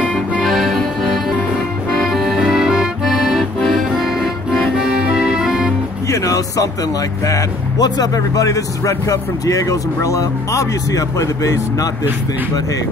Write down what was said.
You know, something like that. What's up, everybody? This is Redcup from Diego's Umbrella. Obviously, I play the bass, not this thing, but hey,